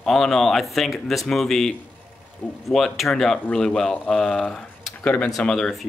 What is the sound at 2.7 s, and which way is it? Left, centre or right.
Speech, centre.